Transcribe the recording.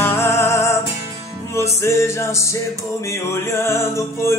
Você já chegou me olhando, foi.